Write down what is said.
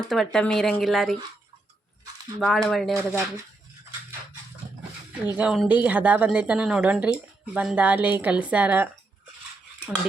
ಒಟ್ಟ ಮೀರಂಗಿಲ್ಲ ರೀ. ಭಾಳ ಒಳ್ಳೆಯವ್ರು ಅದಾರ ರೀ. ಈಗ ಉಂಡಿಗೆ ಹದ ಬಂದೈತನ ನೋಡೋಣ್ರಿ. ಬಂದಾಲೆ ಕಲ್ಸ್ಯಾರ ಉಂಡೆ.